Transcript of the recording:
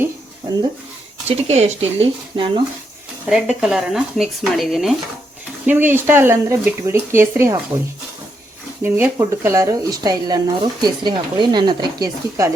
ಒಂದು ಚಿಟಿಕೆಯಷ್ಟು ಇಲ್ಲಿ ನಾನು ರೆಡ್ ಕಲರನ್ನು ಮಿಕ್ಸ್ ಮಾಡಿದ್ದೀನಿ. ನಿಮಗೆ ಇಷ್ಟ ಅಲ್ಲ ಅಂದರೆ ಬಿಟ್ಬಿಡಿ, ಕೇಸರಿ ಹಾಕೊಳ್ಳಿ. ನಿಮಗೆ ಫುಡ್ ಕಲರು ಇಷ್ಟ ಇಲ್ಲ ಅನ್ನೋರು ಕೇಸರಿ ಹಾಕೊಳ್ಳಿ. ನನ್ನ ಹತ್ರ ಕೇಸರಿ ಖಾಲಿ.